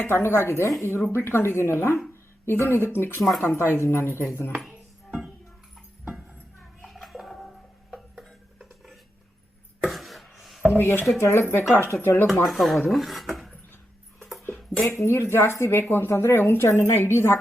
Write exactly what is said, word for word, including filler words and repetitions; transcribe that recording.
ತಣ್ಣಗಾಗಿದೆ. ಈಗ ರುಬ್ಬಿಟ್ಕೊಂಡಿದ್ದೀನಲ್ಲ, ಇದನ್ನು ಇದಕ್ಕೆ ಮಿಕ್ಸ್ ಮಾಡ್ಕೊತಾ ಇದ್ದೀನಿ ನಾನೀಗ ಇದನ್ನು. ನಿಮಗೆ ಎಷ್ಟು ತೆಳ್ಳಗೆ ಬೇಕೋ ಅಷ್ಟು ತೆಳ್ಳಗೆ ಮಾಡ್ಕೋಬೋದು. ಬೇಕು ನೀರು ಜಾಸ್ತಿ ಬೇಕು ಅಂತಂದರೆ ಹುಣ್ಸೆಹಣ್ಣನ್ನ ಹಿಡಿದು.